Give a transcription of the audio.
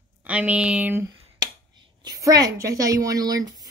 I mean, it's French. I thought you wanted to learn.